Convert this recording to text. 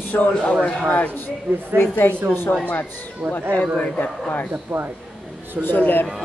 Console our hearts. We thank you so much, whatever that part. The part. Soler.